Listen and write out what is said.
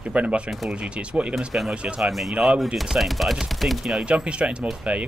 your bread and butter in Call of Duty. It's what you're going to spend most of your time in. You know, I will do the same, but I just think, you know, jumping straight into multiplayer, you're